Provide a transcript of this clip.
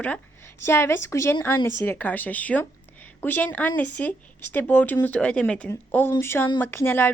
Gervais Gujen'in annesiyle karşılaşıyor. Gujen'in annesi işte borcumuzu ödemedin. Oğlum şu an makineler